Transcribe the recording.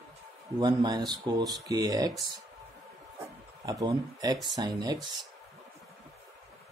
1 minus cos k x upon x sin x।